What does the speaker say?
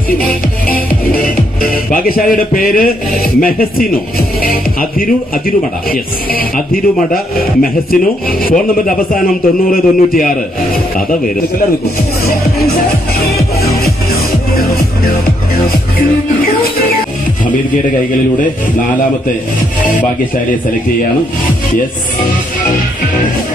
ഭാഗ്യശാലിയുടെ പേര് മെഹസിനോ Athirumada. Yes, Athirumada മെഹസിനോ. Phone നമ്പറിന്റെ അവസാനം 9096. അതാ പേര് എല്ലാവർക്കും. ഹമീദ് കെയുടെ കൈകളിലൂടെ നാലാമത്തെ ഭാഗ്യശാലിയെ സെലക്ട് ചെയ്യുകയാണ്. യെസ്.